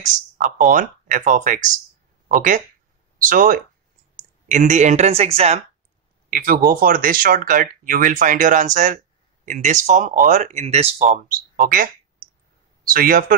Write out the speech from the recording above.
Upon f of x. Okay, so in the entrance exam, if you go for this shortcut, you will find your answer in this form or in this forms. Okay, so you have to